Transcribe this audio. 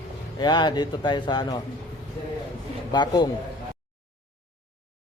Ayan, dito tayo sa ano, Bakong.